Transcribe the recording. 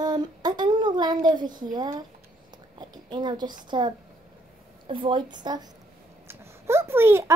I'm gonna land over here, like, you know, just to avoid stuff. Hopefully,